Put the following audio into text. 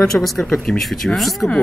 Pomarańczowe skarpetki mi świeciły. Wszystko było.